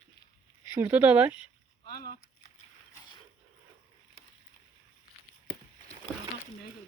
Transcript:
Şurada da var. Al al. Bak ne.